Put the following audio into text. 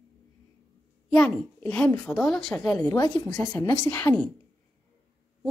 يعني إلهام الفضالة شغالة دلوقتي في مسلسل نفس الحنين.